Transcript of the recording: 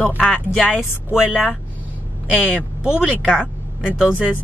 A ya escuela pública. Entonces.